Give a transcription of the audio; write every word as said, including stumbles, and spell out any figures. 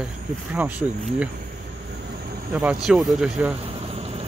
就铺上水泥，要把旧的这些。